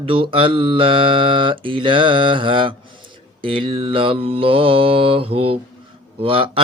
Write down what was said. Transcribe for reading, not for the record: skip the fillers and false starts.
আল্লা ইলাহা ইল্লাল্লাহু ওয়া।